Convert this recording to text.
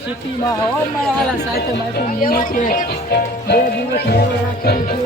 સિટીમાં હો મારા વાલા, સાથે માથું નિમિત્તે 2 દિવસ મેળો રાખેલ છે.